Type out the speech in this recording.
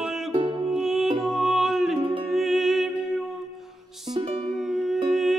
Algún alivio, sí.